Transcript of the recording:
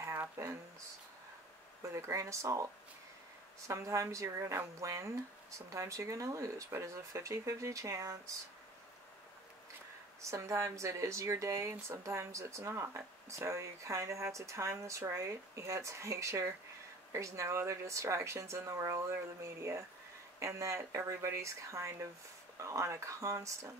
Happens with a grain of salt. Sometimes you're going to win, sometimes you're going to lose, but it's a 50-50 chance. Sometimes it is your day and sometimes it's not. So you kind of have to time this right. You have to make sure there's no other distractions in the world or the media, and that everybody's kind of on a constant.